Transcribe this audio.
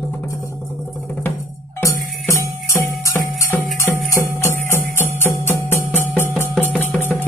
(no speech)